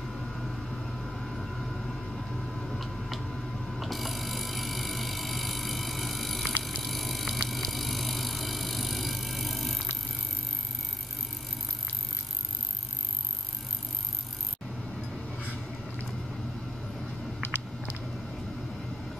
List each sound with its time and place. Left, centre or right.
0.0 s vehicle: centre
6.8 s bicycle: centre
7.4 s vehicle: centre
17.4 s a sound: left